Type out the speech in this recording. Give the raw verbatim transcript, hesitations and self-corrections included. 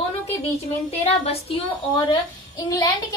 दोनों के बीच में, इन तेरह बस्तियों और इंग्लैंड के।